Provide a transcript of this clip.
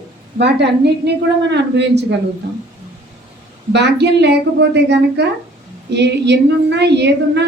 వాటన్నిటినీ కూడా మనం అనుభవించగలుగుతాం. భాగ్యం లేకపోతే కనుక ఎన్నున్నా ఏదున్నా.